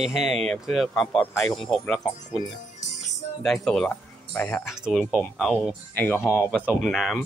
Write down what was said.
แห้งเพื่อความปลอดภัยของผมและของคุณ ได้โซละไปฮะสูตรของผมเอาแอลกอฮอล์ผสมน้ำ